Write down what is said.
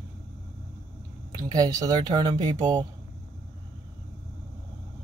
Okay, so they're turning people.